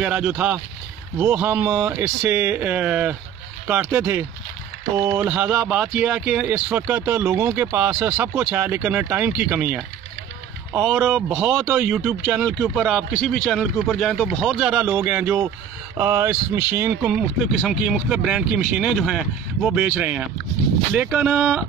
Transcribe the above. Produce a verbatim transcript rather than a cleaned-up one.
वगैरह जो था वो हम इससे काटते थे। तो लिहाजा बात यह है कि इस वक्त लोगों के पास सब कुछ है लेकिन टाइम की कमी है। और बहुत यूट्यूब चैनल के ऊपर, आप किसी भी चैनल के ऊपर जाएं तो बहुत ज़्यादा लोग हैं जो इस मशीन को मुख्तलिफ़ किस्म की मुख्तलिफ़ ब्रांड की मशीनें जो हैं वो बेच रहे हैं। लेकिन।